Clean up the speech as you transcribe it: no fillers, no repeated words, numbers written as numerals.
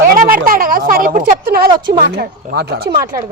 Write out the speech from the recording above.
ఏడబడతాడు కదా. సరే, ఇప్పుడు చెప్తున్నా కదా, వచ్చి మాట్లాడు. మాట్లాడు. వచ్చి మాట్లాడు.